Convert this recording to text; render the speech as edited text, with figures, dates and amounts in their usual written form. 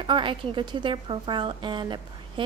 Or I can go to their profile and